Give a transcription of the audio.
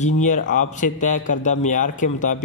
Engineer आपसे तय करदा मेयार के मुताबिक।